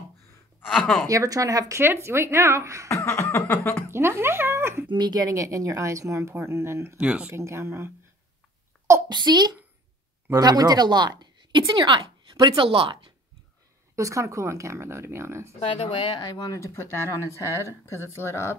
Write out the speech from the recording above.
Ow. You ever trying to have kids? You ain't now. You're not now. Me getting it in your eye is more important than a fucking camera. Oh, see? That one did a lot. It's in your eye, but it's a lot. It was kind of cool on camera, though, to be honest. By the way, I wanted to put that on his head because it's lit up.